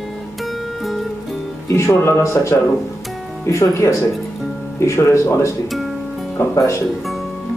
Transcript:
Ishwar laga sacha roop. Ishwar ki ase? Ishwar is honesty, compassion.